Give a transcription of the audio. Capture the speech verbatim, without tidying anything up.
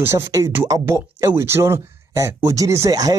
Joseph Edu abɔ ɛwɔ akyire no, ɛ ogye di sɛ.